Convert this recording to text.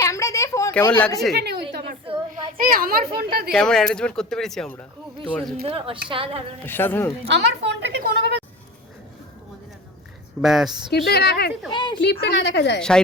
আমরা দে ফোন। কেমন লাগছে? এই আমার ফোনটা দে। কেমন অ্যারেঞ্জমেন্ট করতে পেরেছি আমরা তোমার জন্য? অসাধারণ। অসাধারণ। আমার ফোনটা কি কোনোভাবে ব্যাস। ক্লিপটা না দেখা যায়।